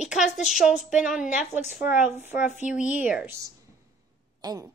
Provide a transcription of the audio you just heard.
Because the show's been on Netflix for a few years. And